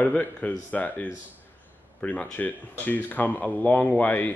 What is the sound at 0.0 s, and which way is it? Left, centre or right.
Speech, centre.